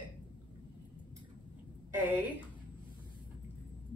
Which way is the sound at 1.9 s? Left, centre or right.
Centre.